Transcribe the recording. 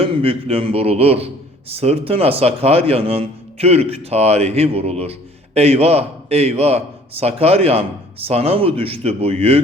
Büklüm burulur. Sırtına Sakarya'nın Türk tarihi vurulur. Eyvah eyvah Sakarya'm, sana mı düştü bu yük?